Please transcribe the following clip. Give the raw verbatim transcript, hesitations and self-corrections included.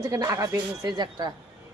যেখানে আগা বের হয়েছে যে একটা।